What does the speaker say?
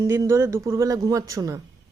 দিন ধরে দুপুরবেলা ঘুমাচ্ছ না।